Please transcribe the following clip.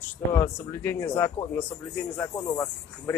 Что на соблюдение закона у вас.